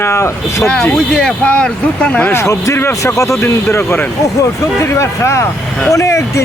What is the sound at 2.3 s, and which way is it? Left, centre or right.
Speech, left.